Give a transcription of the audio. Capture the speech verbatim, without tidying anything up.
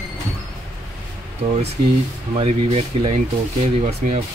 तो इसकी हमारी वी बैट की लाइन तो ओके, रिवर्स में अब।